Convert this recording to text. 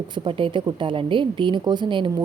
ఉక్సు పట్టు అయితే కుట్టాలండి. దీనికోసం నేను